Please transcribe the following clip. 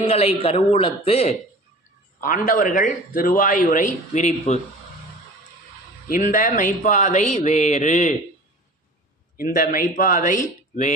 கருவூலத்து ஆண்டவர்கள் திருவாயுரை விரிப்பு. இந்த மெய்ப்பாதை வேறு. இந்த மெய்ப்பாதை.